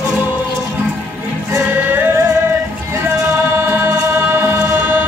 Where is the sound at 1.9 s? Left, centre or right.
Right.